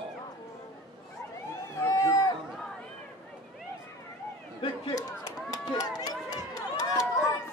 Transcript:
Big kick. Big kick.